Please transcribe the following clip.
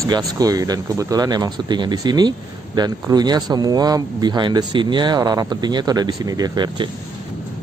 Gaskuy, dan kebetulan emang syutingnya di sini dan krunya semua behind the scene-nya, orang-orang pentingnya itu ada di sini di FRC.